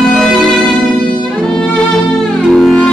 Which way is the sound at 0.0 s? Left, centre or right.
Centre.